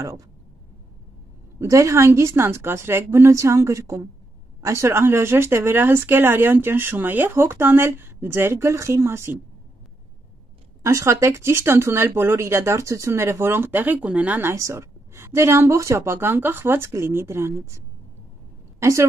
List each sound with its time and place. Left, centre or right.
0.0 s speech: right
1.6 s speech: right
10.8 s speech: right
14.4 s a woman's voice: right